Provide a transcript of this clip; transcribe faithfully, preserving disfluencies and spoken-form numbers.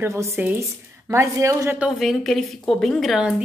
Pra vocês, mas eu já tô vendo que ele ficou bem grande.